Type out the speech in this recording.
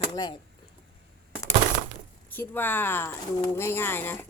รั้งแรก คิดว่าดูง่ายๆนะ